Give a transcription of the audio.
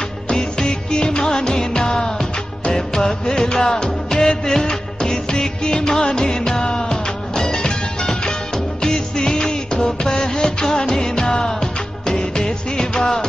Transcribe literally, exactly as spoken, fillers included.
किसी की माने ना, है पगला ये दिल किसी की माने ना, किसी को पहचाने ना तेरे सिवा।